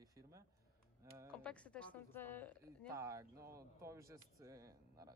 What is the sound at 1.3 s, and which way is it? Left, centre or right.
Speech, centre.